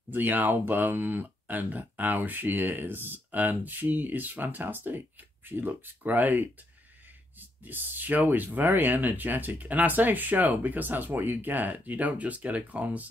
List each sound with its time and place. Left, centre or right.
0.1 s speech: right